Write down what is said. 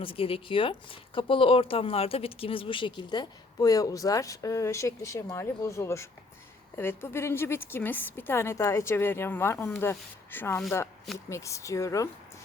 Gerekiyor. Kapalı ortamlarda bitkimiz bu şekilde boya uzar, şekli şemali bozulur. Evet, bu birinci bitkimiz. Bir tane daha echeveryam var. Onu da şu anda dikmek istiyorum.